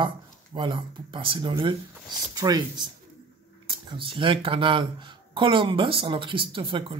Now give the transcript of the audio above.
Voilà, pour passer dans le Strait. Comme si le canal Columbus, alors Christopher.